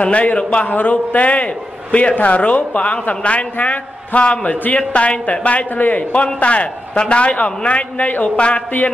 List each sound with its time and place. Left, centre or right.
0.0 s a man's voice: left
0.7 s a man's voice: left